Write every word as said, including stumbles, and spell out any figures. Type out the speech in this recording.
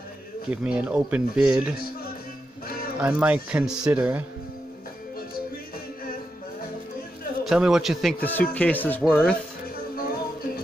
Give me an open bid. I might consider. Tell me what you think the suitcase is worth.